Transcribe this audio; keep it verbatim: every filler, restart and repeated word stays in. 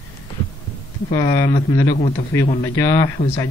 فنتمنى لكم التوفيق والنجاح. وإذا.